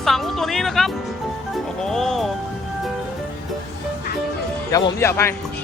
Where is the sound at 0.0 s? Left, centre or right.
Centre.